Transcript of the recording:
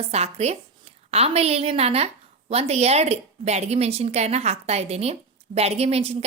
ಸಾಕ್ರಿ. ಆಮೇಲೆ ಇಲ್ಲಿ ನಾನು ಒಂದು 2 ಬ್ಯಾಡಗಿ ಮೆಣಸಿನ್ಕಾಯಿನ ಹಾಕ್ತಾ ಇದ್ದೀನಿ. ಬ್ಯಾಡಗಿ ಮೆಣಸಿನ್ಕಾಯಿ.